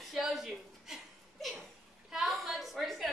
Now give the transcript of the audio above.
Shows you how much. We're just gonna.